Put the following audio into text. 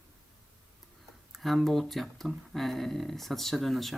Hem bold yaptım. Satışa dön.